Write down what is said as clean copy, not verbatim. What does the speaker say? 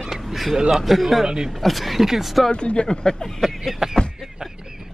You should have locked the door on him. I think it's starting to get my.